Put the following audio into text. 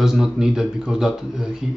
Does not need that because that he